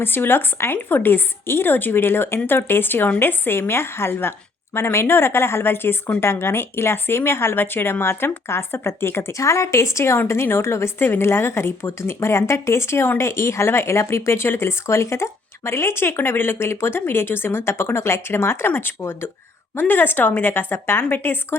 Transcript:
Vlogs and foodies. ఈ రోజు వీడియోలో ఎంతో టేస్టీగా ఉండే సేమియా హల్వా. మనం ఎన్నో రకాల హల్వాలు చేసుకుంటాం, కానీ ఇలా సేమియా హల్వా చేయడం మాత్రం కాస్త ప్రత్యేకత. చాలా టేస్టీగా ఉంటుంది, నోట్లో వేస్తే వెన్నెలాగా కరిగిపోతుంది. మరి అంత టేస్టీగా ఉండే ఈ హల్వా ఎలా ప్రిపేర్ చేయాలో తెలుసుకోవాలి కదా. మరి లేట్ చేయకుండా వీడియోలోకి వెళ్ళిపోదాం. వీడియో చూసే ముందు తప్పకుండా ఒక లైక్ చేయడం మాత్రం మర్చిపోవద్దు. ముందుగా స్టవ్ మీద కాస్త ప్యాన్ పెట్టేసుకొని